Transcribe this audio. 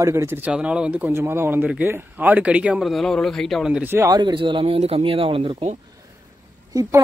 ஆடு கடிச்சிருச்சு, அதனால் வந்து கொஞ்சமாக தான் வளர்ந்துருக்கு. ஆடு கடிக்காமல் இருந்ததெல்லாம் ஓரளவுக்கு ஹைட்டாக வளர்ந்துருச்சு. ஆடு கடிச்சது எல்லாமே வந்து கம்மியாக தான் வளர்ந்துருக்கும். இப்போ.